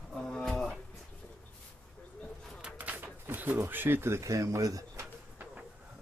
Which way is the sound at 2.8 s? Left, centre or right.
Right.